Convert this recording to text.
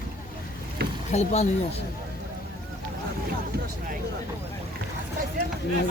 খালি পানি আসে।